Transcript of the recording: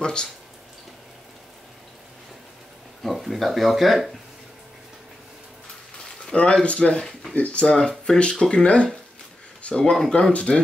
But hopefully that'll be okay. Alright, it's finished cooking there. So what I'm going to do,